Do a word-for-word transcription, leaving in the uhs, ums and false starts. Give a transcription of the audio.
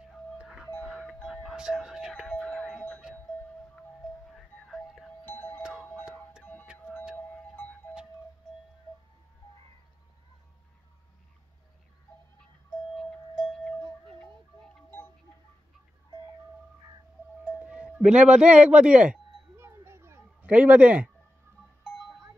बिने बधे एक बधी है, कई बधे हैं।